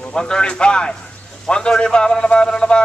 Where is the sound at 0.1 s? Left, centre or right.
Centre.